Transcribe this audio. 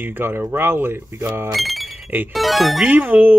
We got a Rowlet. We got a Weevil.